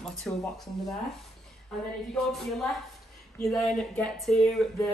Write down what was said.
My toolbox under there. And then if you go to your left, you then get to the